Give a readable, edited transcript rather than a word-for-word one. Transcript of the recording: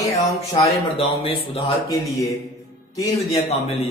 एवं क्षारीय मृदाओं में सुधार के लिए तीन विधियां काम में ली।